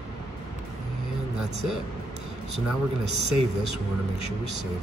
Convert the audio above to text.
And that's it. So now we're gonna save this. We wanna make sure we save.